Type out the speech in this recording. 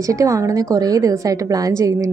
ചെടിച്ചട്ടി വാങ്ങണമെന്ന് കുറേ ദിവസമായിട്ട് പ്ലാൻ ചെയ്യുന്നുണ്ട്.